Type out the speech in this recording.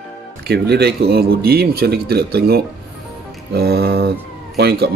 Okey, bila dah ikut dengan body, macam mana kita nak tengok point kat